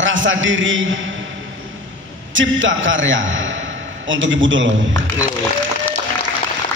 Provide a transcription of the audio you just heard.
Rasa diri, cipta karya untuk Ibu Dolo.